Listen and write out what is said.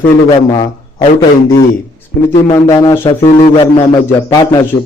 Shafali Varma out అయింది. స్మృతి మంధాన, షఫాలీ వర్మ మధ్య partnership.